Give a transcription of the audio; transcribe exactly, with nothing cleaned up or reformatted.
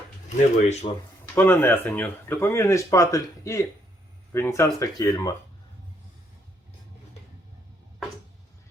Не вийшло. По нанесенню допоміжний шпатель і венеціанська кельма.